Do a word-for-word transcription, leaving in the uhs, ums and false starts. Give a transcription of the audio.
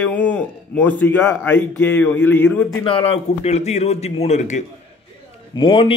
மோசிகா ஐகேயும் இதில் இருபத்தி நாலாவது கூட்டு எழுத்து இருபத்தி மூணு இருக்குது. மோனி.